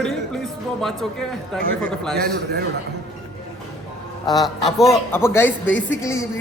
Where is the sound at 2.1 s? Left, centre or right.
Right.